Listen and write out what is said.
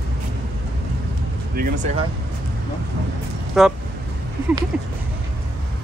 Are you gonna say hi? No? Stop.